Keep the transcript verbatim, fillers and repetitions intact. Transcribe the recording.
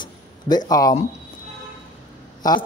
The arm. As